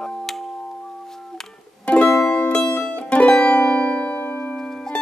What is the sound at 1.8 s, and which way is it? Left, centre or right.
Music, left.